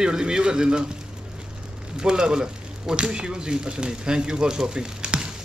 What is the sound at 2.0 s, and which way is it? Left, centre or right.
Speech, right.